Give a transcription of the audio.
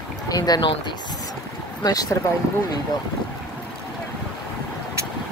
Ainda não disse, mas trabalho no Lidl.